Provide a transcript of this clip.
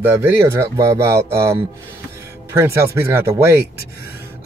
The video's about Prince House Pizza gonna have to wait.